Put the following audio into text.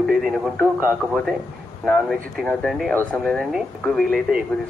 తినుకుంటూ, కాకపోతే non veg తినొద్దండి, అవసరం లేదండి. ఎక్కువ వీలైతే ఎక్కువ.